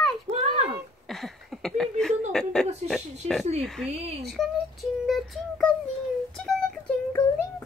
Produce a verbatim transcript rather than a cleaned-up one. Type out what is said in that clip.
Wow! Baby, don't open because she's, she's sleeping. Jingle, jingle, jingle, jingle, jingle.